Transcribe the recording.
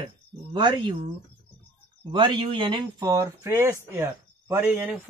Were you yearning for fresh air, were you yearning?